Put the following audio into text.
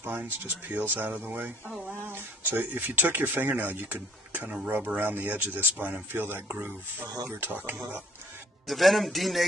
Spines just peels out of the way. Oh, wow. So if you took your fingernail, you could kind of rub around the edge of this spine and feel that groove we were talking about. The venom.